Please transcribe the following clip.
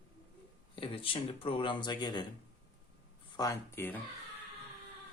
Evet, şimdi programımıza gelelim. Find diyelim.